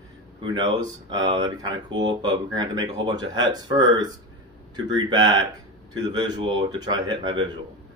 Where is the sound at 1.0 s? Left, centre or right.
Centre.